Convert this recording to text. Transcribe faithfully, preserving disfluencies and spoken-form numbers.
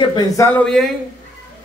Que pensarlo bien.